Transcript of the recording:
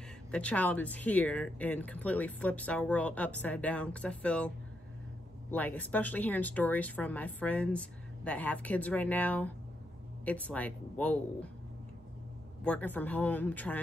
The child is here and completely flips our world upside down, because I feel like, especially hearing stories from my friends that have kids right now, it's like, whoa, working from home, trying